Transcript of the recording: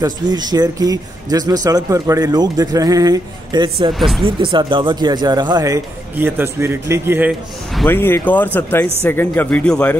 तस्वीर शेयर की जिसमें सड़क पर पड़े लोग दिख रहे हैं। इस तस्वीर के साथ दावा किया जा रहा है कि ये तस्वीर इटली की है। वहीं एक और 27 सेकंड का वीडियो वायरल।